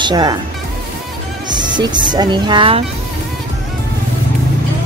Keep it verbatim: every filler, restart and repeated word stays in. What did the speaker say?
Siya. Six and a half.